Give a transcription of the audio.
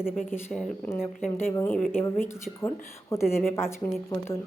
দেবে গ্যাসের ফ্লেমটা এবং এভাবেই কিছুক্ষণ হতে দেবে 5 মিনিট মতন।